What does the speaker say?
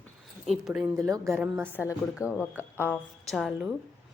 ఇప్పుడు ఇందులో గరం మసాలా కూడా ఒక హాఫ్ చాలు.